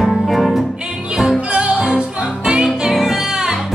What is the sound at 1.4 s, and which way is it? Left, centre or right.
Music, right.